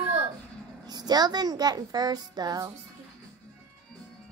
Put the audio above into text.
Still didn't get in first, though.